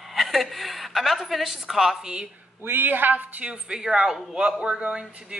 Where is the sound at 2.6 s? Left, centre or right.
Right.